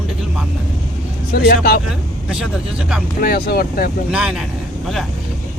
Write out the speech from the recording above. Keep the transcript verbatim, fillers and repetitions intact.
देखील मारणार आहे. अशा सर, या का प्रकारे तशा दर्जाचं काम केलं. नाही असं वाटतंय आपल्याला? नाही नाही नाही बघा.